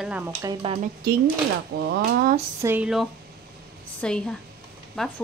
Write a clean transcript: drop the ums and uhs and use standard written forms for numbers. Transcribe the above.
Là một cây 3m9 là của C luôn. C ha. Bát.